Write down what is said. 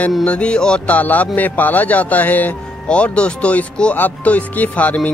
नदी और तालाब में पाला जाता है। और दोस्तों इसको अब तो इसकी फार्मिंग।